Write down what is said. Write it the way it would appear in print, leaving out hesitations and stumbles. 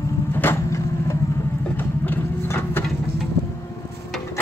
(no speech)